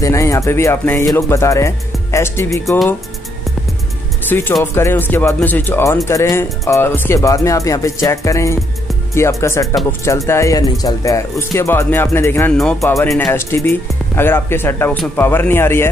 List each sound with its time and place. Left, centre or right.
0.0 s speech: centre
4.3 s speech: centre